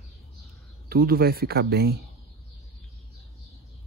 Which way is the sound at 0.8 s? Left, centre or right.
Right.